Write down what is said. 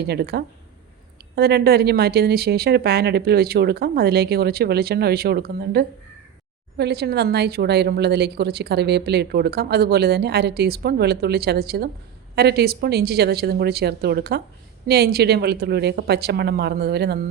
അരിഞ്ഞെടുക്കാം. അത് രണ്ടും അരിഞ്ഞ് മാറ്റിയതിന് ശേഷം ഒരു പാൻ അടുപ്പിൽ വെച്ച് കൊടുക്കാം. അതിലേക്ക് കുറച്ച് വെളിച്ചെണ്ണ ഒഴിച്ച് കൊടുക്കുന്നുണ്ട്. വെളിച്ചെണ്ണ നന്നായി ചൂടായി വരുമ്പോൾ അതിലേക്ക് കുറച്ച് കറിവേപ്പില ഇട്ട് കൊടുക്കാം. അതുപോലെ തന്നെ അര ടീസ്പൂൺ വെളുത്തുള്ളി ചതച്ചതും അര ടീസ്പൂൺ ഇഞ്ചി ചതച്ചതും കൂടി ചേർത്ത് കൊടുക്കാം. ഇനി ഇഞ്ചിയുടെയും വെളുത്തുള്ളിയുടെയൊക്കെ പച്ചമണം മാറുന്നത് വരെ.